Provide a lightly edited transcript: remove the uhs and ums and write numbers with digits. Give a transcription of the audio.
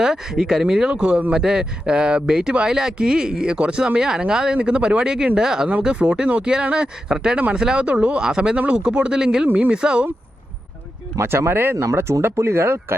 ഈ കരിമീനുകൾ മറ്റേ ബെയ്റ്റ് വായിലാക്കി കുറച്ച് സമയം അനങ്ങാതെ നിൽക്കുന്ന പരിപാടിയൊക്കെ ഉണ്ട്. അത് നമുക്ക് ഫ്ലോട്ടിൽ നോക്കിയാലാണ് കറക്റ്റായിട്ട് മനസ്സിലാവത്തുള്ളൂ. ആ സമയത്ത് നമ്മൾ ഹുക്കപ്പ് കൊടുത്തില്ലെങ്കിൽ മീൻ മിസ്സാവും. മച്ചന്മാരെ, നമ്മുടെ ചൂണ്ടപ്പുലികൾ.